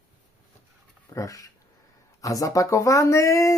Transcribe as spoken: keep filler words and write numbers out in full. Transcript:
Proszę. A zapakowany?